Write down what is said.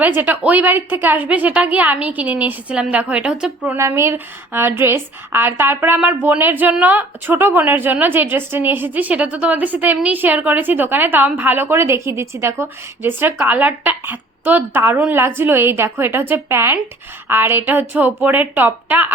যেটা ওই বাড়ির থেকে আসবে সেটা গিয়ে আমি কিনে নিয়ে এসেছিলাম। দেখো এটা হচ্ছে প্রণামীর ড্রেস। আর তারপরে আমার বোনের জন্য, ছোট বোনের জন্য যে ড্রেসটা নিয়ে এসেছি সেটা তো তোমাদের সাথে এমনিই শেয়ার করেছি দোকানে, তাও আমি ভালো করে দেখিয়ে দিচ্ছি। দেখো ড্রেসটার কালারটা এত দারুণ লাগছিল। এই দেখো এটা হচ্ছে প্যান্ট আর এটা হচ্ছে ওপরের টপটা।